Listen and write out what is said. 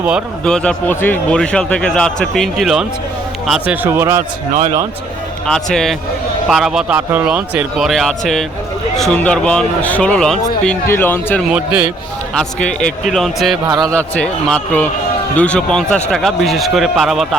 October 2025 Barishal থেকে যাচ্ছে তিনটি লঞ্চ। আছে শুভরাজ 9 লঞ্চ, আছে পারাবত 18 লঞ্চ, এরপরে আছে সুন্দরবন 16 লঞ্চ। তিনটি লঞ্চের মধ্যে আজকে একটি লঞ্চে ভাড়া যাচ্ছে মাত্র 250 টাকা, বিশেষ করে পারাবত।